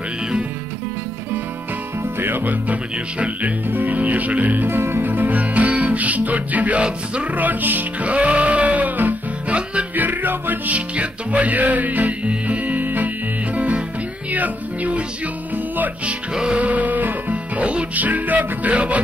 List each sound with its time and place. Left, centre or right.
2.1 s music: right
2.4 s music: right
3.6 s music: right
4.6 s music: right
5.0 s music: right
8.0 s music: right
9.5 s music: right
9.9 s music: right
11.0 s music: right
13.6 s music: right